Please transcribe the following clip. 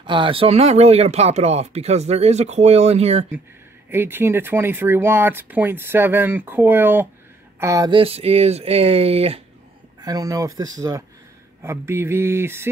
So I'm not really going to pop it off because there is a coil in here. 18 to 23 watts, 0.7 coil. This is a, I don't know if this is a BVC.